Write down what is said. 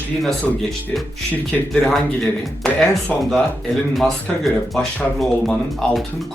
Nasıl geçti? Şirketleri hangileri? Ve en sonda Elon Musk'a göre başarılı olmanın altın